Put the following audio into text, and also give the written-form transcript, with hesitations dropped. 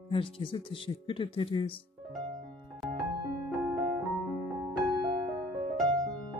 Herkese teşekkür ederiz.